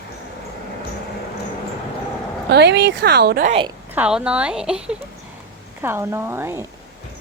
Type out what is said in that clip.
เฮ้ย มีเขาด้วย เขาน้อย เขาน้อย